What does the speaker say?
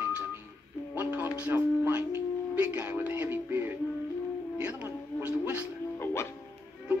Names, I mean. One called himself Mike, big guy with a heavy beard. The other one was the Whistler. A what? The